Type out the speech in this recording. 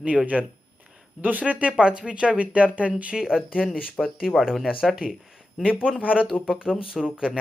नियोजन. दुसरी ते पाचवीच्या विद्यार्थ्यांची अध्ययन निष्पत्ती वाढवण्यासाठी निपुण भारत उपक्रम सुरू करण्यात.